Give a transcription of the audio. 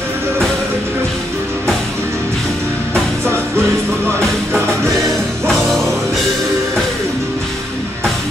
Such waste of life.